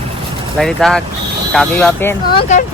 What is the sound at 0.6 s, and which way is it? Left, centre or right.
Speech, centre.